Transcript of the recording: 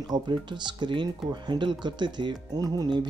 Operators crane को handle करते थे, उन्होंने भी।